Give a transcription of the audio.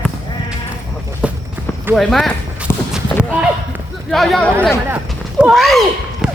สวยมาก ย่อย่อเลย